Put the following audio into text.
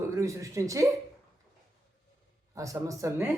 సృష్టించి ఆ సమస్యల్ని.